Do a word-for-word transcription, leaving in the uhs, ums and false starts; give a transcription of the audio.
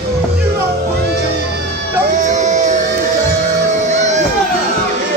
You don't boo me. Don't you boo me, Jack.